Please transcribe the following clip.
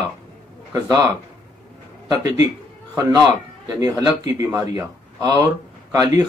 Kazakh, तपेदिक, खन्नाक यानी हलक की बीमारियां और काली।